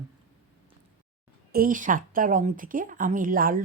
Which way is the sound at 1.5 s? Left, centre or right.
Right.